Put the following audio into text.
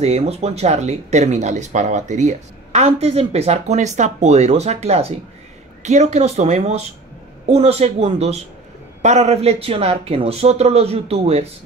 Debemos poncharle terminales para baterías. Antes de empezar con esta poderosa clase, quiero que nos tomemos unos segundos para reflexionar que nosotros los youtubers